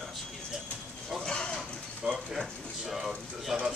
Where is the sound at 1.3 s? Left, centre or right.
Centre.